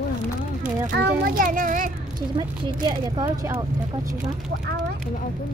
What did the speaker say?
Chị mất chị chị giờ có chị ẩu giờ có chị đó.